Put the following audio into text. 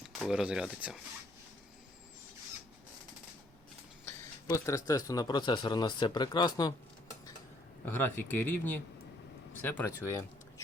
Коли розрядиться. По стрес-тесту на процесор у нас все прекрасно. Графіки рівні, все працює.